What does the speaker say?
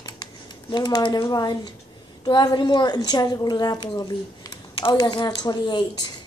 Never mind, never mind. Do I have any more enchanted golden apples on me? Oh yes, I have 28.